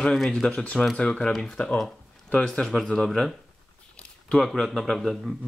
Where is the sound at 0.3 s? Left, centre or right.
Left.